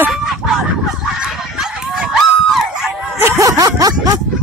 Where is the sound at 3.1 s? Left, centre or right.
Right.